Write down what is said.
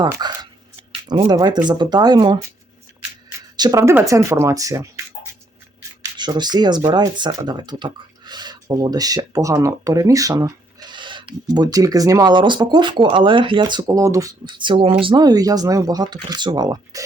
Так, ну давайте запитаємо, чи правдива ця інформація, що Росія збирається. А давай тут так колода ще погано перемішана, бо тільки знімала розпаковку, але я цю колоду в цілому знаю, і я з нею багато працювала.